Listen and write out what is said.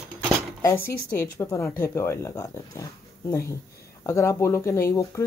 ऐसी स्टेज पे पराठे पे ऑयल लगा देते हैं। नहीं, अगर आप बोलो कि नहीं वो।